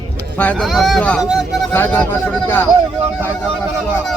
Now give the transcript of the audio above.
6500, 6500 টাকা, 6500।